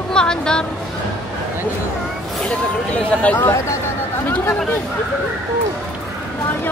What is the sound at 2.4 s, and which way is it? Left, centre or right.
Speech, centre.